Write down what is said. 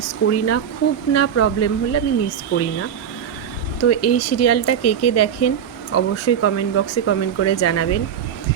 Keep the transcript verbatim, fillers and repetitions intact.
করি না, খুব না প্রবলেম হলে আমি মিস করি না। তো এই সিরিয়ালটা কে কে দেখেন অবশ্যই কমেন্ট বক্সে কমেন্ট করে জানাবেন।